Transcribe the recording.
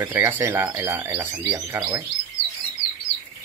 Restregarse en la sandía, fijaros, ¿eh?